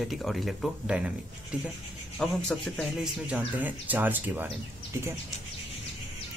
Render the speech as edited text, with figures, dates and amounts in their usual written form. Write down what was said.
और इलेक्ट्रोडायनामिक, ठीक है। अब हम सबसे पहले इसमें जानते हैं चार्ज के बारे में, ठीक है।